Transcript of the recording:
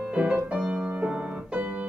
(no speech)